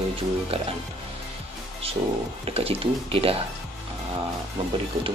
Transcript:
Jua keadaan. So dekat situ dia dah memberi keuntungan.